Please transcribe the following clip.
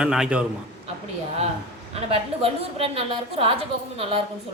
நாளைக்கு தான் வருமா? அப்படியா? ஆனால் வள்ளுவர் பிராண்ட் நல்லா இருக்கும், ராஜபோகமும் நல்லா இருக்கும்னு.